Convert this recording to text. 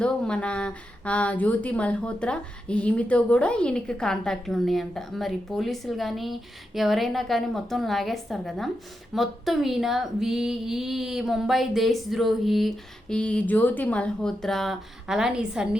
మన జ్యోతి మల్హోత్రా, ఈమెతో కూడా ఈయనకి కాంటాక్ట్లు ఉన్నాయంట. మరి పోలీసులు కానీ ఎవరైనా కానీ మొత్తం లాగేస్తారు కదా. మొత్తం ఈయన ఈ ముంబై దేశద్రోహి ఈ జ్యోతి మల్హోత్రా, అలానే ఈ సన్నీ.